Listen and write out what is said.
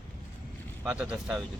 పాత దస్తావేజులు.